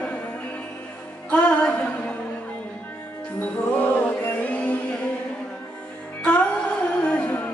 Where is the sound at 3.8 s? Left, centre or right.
Centre.